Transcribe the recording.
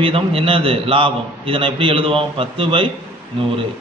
என்னது? லாபம். இதை நான் எப்படி எழுதுவோம்? 10/100.